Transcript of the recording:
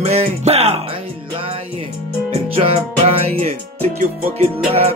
Man, Bow. I ain't lying and drive by and take your fucking life.